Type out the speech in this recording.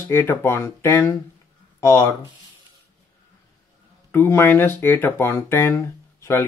8 upon 10 or 2 minus 8 upon 10. So I'll